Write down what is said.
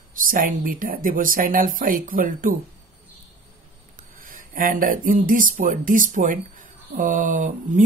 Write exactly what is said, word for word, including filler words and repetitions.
Sin beta. Therefore sin alpha equal to, and uh, in this point this point uh, mu.